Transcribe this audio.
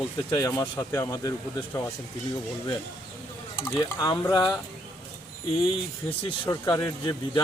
বলতে চাই, আমার সাথে আমাদের উপদেষ্টাও আছেন, তিনিও বলবেন যে আমরা এই ফ্যাসিস্ট সরকারের যে বিধান।